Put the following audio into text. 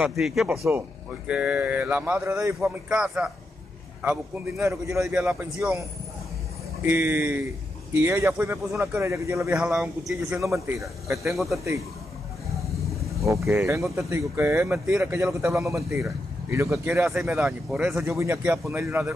A ti, ¿qué pasó? Porque la madre de él fue a mi casa a buscar un dinero que yo le debía la pensión y ella fue y me puso una querella que yo le había jalado un cuchillo siendo mentira, que tengo testigos. Ok. Tengo testigos, que es mentira, que ella lo que está hablando es mentira. Y lo que quiere es hacerme daño. Por eso yo vine aquí a ponerle